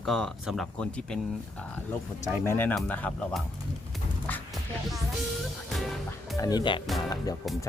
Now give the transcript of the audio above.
ก็สำหรับคนที่เป็นโรคหัวใจไม่แนะนำนะครับ ระวัง อันนี้แดดมาแล้วเดี๋ยวผมจะ